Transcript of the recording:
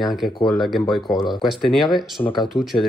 Anche col Game Boy Color. Queste nere sono cartucce.